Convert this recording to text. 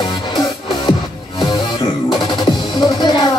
僕らは。